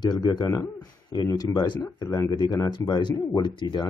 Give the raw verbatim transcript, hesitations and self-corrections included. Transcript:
Dalga kana eenyuutiin baay'isna? Irraan gadee kanaatiin baay'isne walitti idaana.